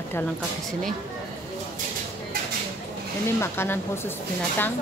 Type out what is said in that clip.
Ada lengkap di sini. Ini makanan khusus binatang.